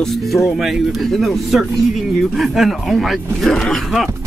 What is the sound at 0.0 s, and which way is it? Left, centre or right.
Speech, centre.